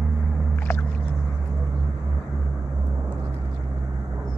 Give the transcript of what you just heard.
(no speech)